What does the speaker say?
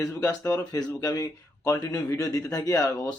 ফেসবুকে আসতে পারো, ফেসবুকে আমি কন্টিনিউ ভিডিও দিতে থাকি। আর অবশ্যই।